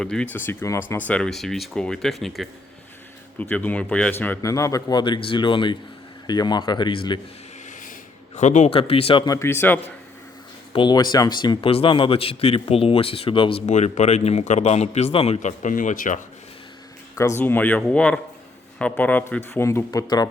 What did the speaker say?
Дивіться, скільки у нас на сервісі військової техніки. Тут, я думаю, пояснювати не треба, квадрик зелений, Yamaha Grizzly. Ходовка 50 на 50. Полуосям всім пизда, надо 4 полуосі сюди в зборі, передньому кардану пизда, ну і так, по мелочах. Казума Ягуар, апарат від фонду Петра.